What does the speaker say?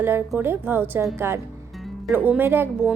করে voucher card. আর ওমের এক।